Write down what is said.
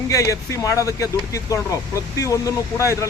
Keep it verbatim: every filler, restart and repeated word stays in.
ಹೆಂಗೆ F C ಮಾಡೋದಕ್ಕೆ ದುಡ್ಡು ಕಿತ್ಕೊಂಡ್ರು, ಪ್ರತಿ ಒಂದನ್ನು ಕೂಡ ಇದರಲ್ಲಿ.